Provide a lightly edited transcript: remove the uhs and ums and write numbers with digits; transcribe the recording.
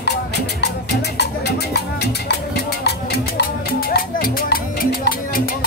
Venga, Juanita, mira.